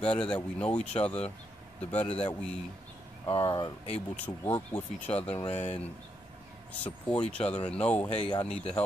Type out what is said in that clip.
Better that we know each other, the better that we are able to work with each other and support each other and know, hey, I need to help.